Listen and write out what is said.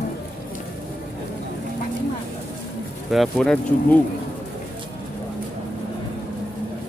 Babonan jumbo.